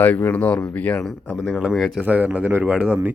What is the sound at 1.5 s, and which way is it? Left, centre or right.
Speech, centre.